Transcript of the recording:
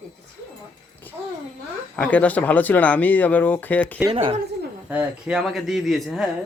আখের রসটা ভালো ছিল না, আমি আবার ও খেয়ে খেয়ে না, হ্যাঁ খেয়ে আমাকে দিয়ে দিয়েছে। হ্যাঁ।